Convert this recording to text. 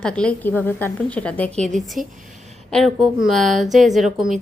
থাকলে কিভাবে কাটবেন সেটা দেখিয়ে দিচ্ছি। এরকম যে যেরকম।